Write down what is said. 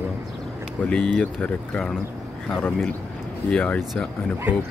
വലിയ തിരക്കാണ് ഹറമിൽ ഈ ആഴ്ച അനുഭവപ്പെടുന്നത്.